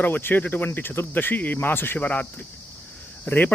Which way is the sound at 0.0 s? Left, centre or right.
Left.